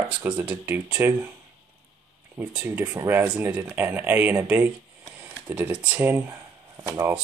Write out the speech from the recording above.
Because they did do two with two different rares, and they did an A and a B. They did a tin and also.